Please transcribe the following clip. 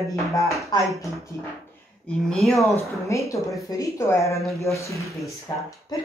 Bimba ai Pitti. Il mio strumento preferito erano gli ossi di pesca.